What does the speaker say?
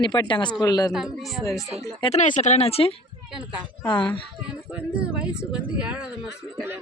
நிப்பாட்டிட்டாங்க ஸ்கூல்ல இருந்து. சரி சரி. எத்தனை வயசில் கல்யாணம் ஆச்சு? எனக்கா? ஆ. எனக்கு வந்து வயசு வந்து 7வது மாதமே கல்யாணம்.